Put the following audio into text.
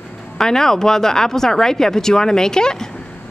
I know. Well, the apples aren't ripe yet, but do you want to make it?